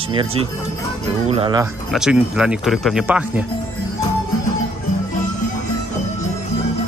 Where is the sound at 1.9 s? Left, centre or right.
Centre.